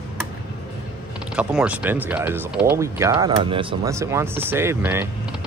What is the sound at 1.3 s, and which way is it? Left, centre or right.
Speech, centre.